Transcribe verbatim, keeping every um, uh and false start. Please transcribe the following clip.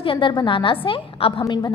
के अंदर बनानास हैं। अब हम इन।